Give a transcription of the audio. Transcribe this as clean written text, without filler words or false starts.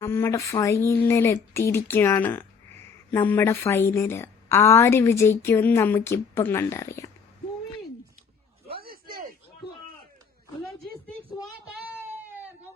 നമ്മുടെ ഫൈനൽ എത്തിയിരിക്കുകയാണ്. നമ്മുടെ ഫൈനൽ ആര് വിജയിക്കുമെന്ന് നമുക്കിപ്പം കണ്ടറിയാം. Who wins? Logistics Water!